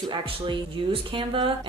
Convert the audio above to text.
To actually use Canva.